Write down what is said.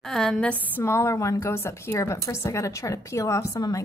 And this smaller one goes up here, but first I gotta try to peel off some of my